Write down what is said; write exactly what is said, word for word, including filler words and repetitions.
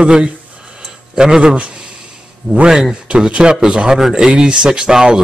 The end of the ring to the tip is one hundred eighty-six thousand.